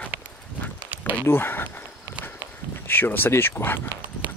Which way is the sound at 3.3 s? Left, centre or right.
Left.